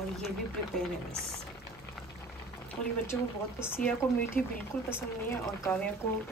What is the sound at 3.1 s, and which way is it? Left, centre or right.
Speech, centre.